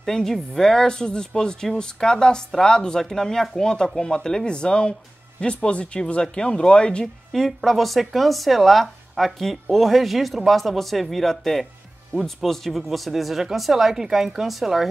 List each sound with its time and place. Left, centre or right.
0.0 s speech: centre
7.3 s speech: centre